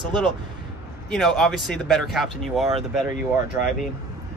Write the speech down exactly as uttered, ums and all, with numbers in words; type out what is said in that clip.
It's a little, you know, obviously the better captain you are, the better you are driving.